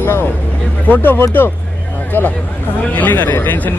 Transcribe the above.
Photo photo, चला. मिलेगा रे, टेंशन.